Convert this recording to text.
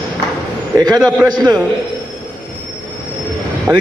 एखादा प्रश्न आणि